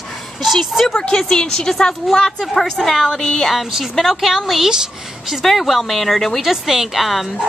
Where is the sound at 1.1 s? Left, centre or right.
Centre.